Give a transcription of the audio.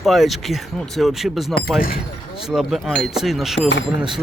Паєчки, ну це взагалі без напайки. Слабе. А, і цей, на що його принесли?